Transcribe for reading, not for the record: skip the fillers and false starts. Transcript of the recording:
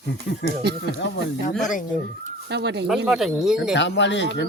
เราบ่ได้ยิน เราบ่ได้ยิน มันบ่ได้ยินเด้ ถามว่าเลขเห็น